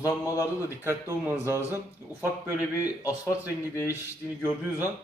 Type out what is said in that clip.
Buzlanmalarda da dikkatli olmanız lazım. Ufak böyle bir asfalt rengi değiştiğini gördüğünüz an.